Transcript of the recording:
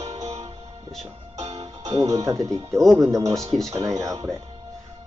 よいしょ。オーブン立てていって、オーブンでも押し切るしかないな、これ。